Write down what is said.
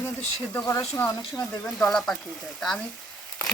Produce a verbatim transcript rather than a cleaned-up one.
কিন্তু সেদ্ধ করার সময় অনেক সময় দেখবেন দলা পাকিয়ে যায়, তা আমি।